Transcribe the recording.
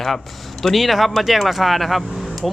นะครับ ตัวนี้นะครับมาแจ้งราคานะครับผม